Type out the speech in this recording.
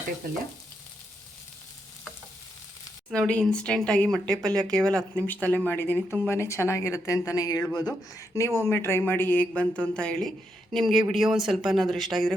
ಮೊಟ್ಟೆ ಪಲ್ಯ ನೋಡಿ, ಇನ್ಸ್ಟೆಂಟಾಗಿ ಮೊಟ್ಟೆ ಪಲ್ಯ ಕೇವಲ 10 ನಿಮಿಷದಲ್ಲೇ ಮಾಡಿದ್ದೀನಿ. ತುಂಬಾ ಚೆನ್ನಾಗಿರುತ್ತೆ ಅಂತಲೇ ಹೇಳ್ಬೋದು. ನೀವು ಒಮ್ಮೆ ಟ್ರೈ ಮಾಡಿ ಹೇಗೆ ಬಂತು ಅಂತ ಹೇಳಿ. ನಿಮಗೆ ವಿಡಿಯೋ ಒಂದು ಸ್ವಲ್ಪ ಏನಾದರೂ ಇಷ್ಟ ಆಗಿದ್ರೆ.